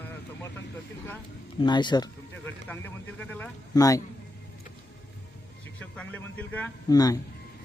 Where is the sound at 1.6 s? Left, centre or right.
Centre.